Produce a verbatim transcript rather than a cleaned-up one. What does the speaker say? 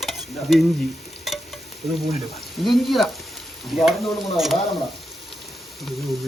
இது இஞ்சி, இது பூண்டு. இது இஞ்சிடா. இது அறுந்து விழுமுடா, காரம்டா. இது.